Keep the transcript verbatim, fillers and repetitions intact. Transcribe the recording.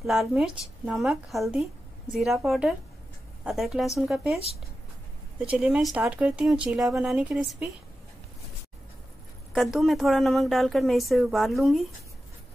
लाल मिर्च, नमक, हल्दी, ज़ीरा पाउडर, अदरक लहसुन का पेस्ट। तो चलिए मैं स्टार्ट करती हूँ चीला बनाने की रेसिपी। कद्दू में थोड़ा नमक डालकर मैं इसे उबाल लूँगी।